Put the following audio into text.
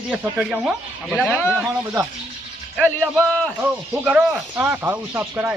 બે સટડિયા હો. આ બધા. બેહાણો બધા. એ લીલાભા, શું કરો? આ ઘાઉ સાફ કરાય.